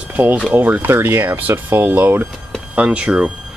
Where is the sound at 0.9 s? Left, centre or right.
Right.